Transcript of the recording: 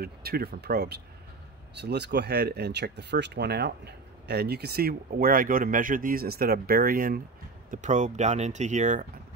Two different probes. So let's go ahead and check the first one out. And you can see where I go to measure these instead of burying the probe down into here.